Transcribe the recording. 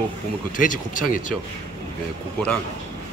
보면 그 돼지 곱창 있죠. 예, 그거랑.